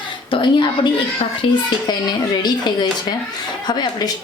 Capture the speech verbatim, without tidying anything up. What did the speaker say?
તો અહીંયા આપણી એક ભાખરી શેકાઈને રેડી થઈ ગઈ છે. હવે આપણે.